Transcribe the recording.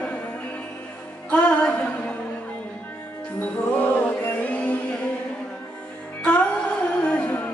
कायम तू हो गई है, कायम।